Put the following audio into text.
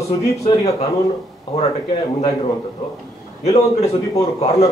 Sudeep sir ಈಗ ಕಾನೂನು ಹೋರಾಟಕ್ಕೆ ಮುಂದಾಗಿರುವಂತದ್ದು, ಎಲ್ಲೋ ಒಂದ್ ಕಡೆ ಸುದೀಪ್ ಅವರು ಕಾರ್ನರ್.